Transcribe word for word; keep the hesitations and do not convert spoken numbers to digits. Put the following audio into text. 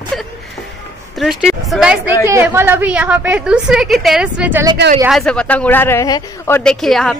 दृष्टि। So guys देखिए हेमल अभी यहाँ पे दूसरे की टेरेस पे चले गए और यहाँ से पतंग उड़ा रहे हैं। और देखिए यहाँ।